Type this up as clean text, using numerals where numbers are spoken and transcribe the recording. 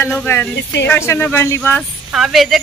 Hello बहन, fashion है बहन लिबास। हाँ।